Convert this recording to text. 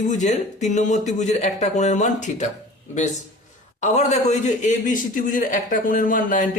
ত্রিভুজের 3 নম্বর ত্রিভুজের একটা কোণের মান থিটা। বেশ, আবার দেখো এই যে ABC ত্রিভুজের একটা কোণের মান 90।